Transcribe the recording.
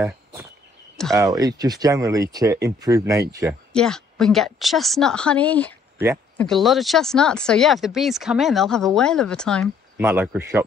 Oh, it's just generally to improve nature. Yeah, we can get chestnut honey. Yeah. We've got a lot of chestnuts. So yeah, if the bees come in, they'll have a whale of a time. My local shop.